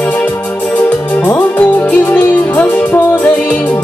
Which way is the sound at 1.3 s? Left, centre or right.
Left.